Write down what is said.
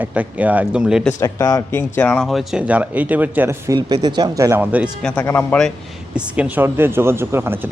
একটা একদম লেটেস্ট একটা কিং চেয়ার আনা হয়েছে। যারা এই টাইপের চেয়ারে ফিল পেতে চান, চাইলে আমাদের স্ক্রিনে থাকা নাম্বারে স্ক্রিনশট দিয়ে যোগাযোগ করে ফার্নিচার।